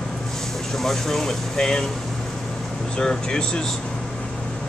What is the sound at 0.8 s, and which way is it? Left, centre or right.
Speech, centre.